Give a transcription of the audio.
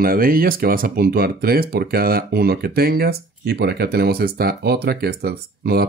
Una de ellas que vas a puntuar 3 por cada uno que tengas. Y por acá tenemos esta otra que esta nos da